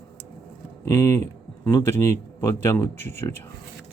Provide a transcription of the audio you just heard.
И внутренний подтянуть чуть-чуть.